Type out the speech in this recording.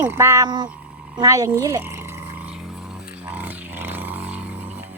ตามมาอย่างนี้แหละ